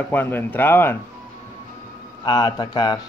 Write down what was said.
Cuando entraban a atacar.